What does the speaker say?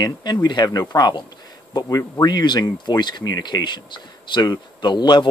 And we'd have no problems. But we're using voice communications. So the level